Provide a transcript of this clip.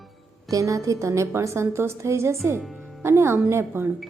તેનાથી તને પણ સંતોષ થઈ જશે અને અમને પણ.